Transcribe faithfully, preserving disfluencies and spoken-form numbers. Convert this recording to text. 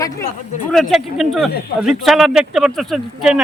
দূরে থেকে কিন্তু রিক্সাওয়ালা দেখতে পারতেছে ট্রেন।